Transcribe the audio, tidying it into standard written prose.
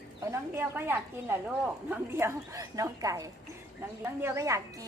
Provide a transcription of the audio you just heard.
โอ้น้องเดียวก็อยากกินเหรอลูก น้องเดียว น้องไก่ น้องเดียวก็อยากกิน